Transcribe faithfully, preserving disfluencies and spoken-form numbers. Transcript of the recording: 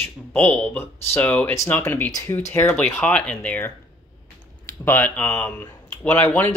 Bulb, so it's not gonna be too terribly hot in there. But um, what I wanted